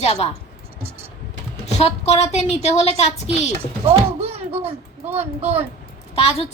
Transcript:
যাবা। শতকরাতে নিতে হলে কাজ কি? ও, গুণ গুণ গুণ গুণ। কাজ হচ্ছে।